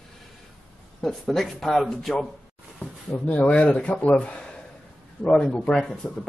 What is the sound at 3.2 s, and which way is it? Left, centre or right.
Speech, centre.